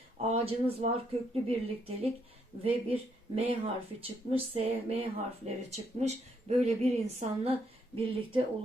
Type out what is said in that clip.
Ağacınız var, köklü birliktelik ve bir M harfi çıkmış, S, M harfleri çıkmış. Böyle bir insanla birlikte.